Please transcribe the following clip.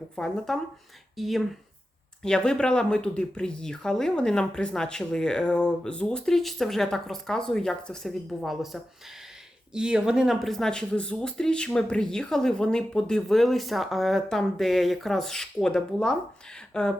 Буквально там. І я вибрала, ми туди приїхали, вони нам призначили зустріч. Це вже я так розказую, як це все відбувалося. І вони нам призначили зустріч, ми приїхали, вони подивилися там, де якраз шкода була.